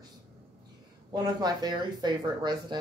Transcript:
One of my very favorite resident